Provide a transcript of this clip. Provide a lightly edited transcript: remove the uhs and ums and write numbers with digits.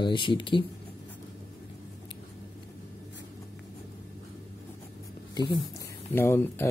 Sheet की, ठीक है। नाउ.